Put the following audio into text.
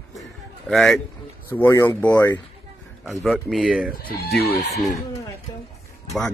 Right? So one young boy has brought me here to deal with me. But